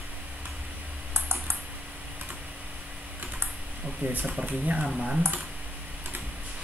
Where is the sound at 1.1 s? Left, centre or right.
Right.